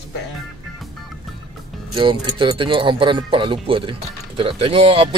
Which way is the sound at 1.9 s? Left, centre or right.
Centre.